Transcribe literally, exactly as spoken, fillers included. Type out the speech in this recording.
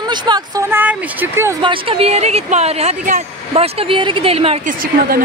Bak sona ermiş, çıkıyoruz. Başka bir yere git bari. Hadi gel. Başka bir yere gidelim herkes çıkmadan.